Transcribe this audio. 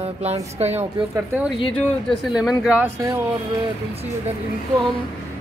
Plants का यहाँ उपयोग करते हैं। और ये जो जैसे लेमन ग्रास है और तुलसी, अगर इनको हम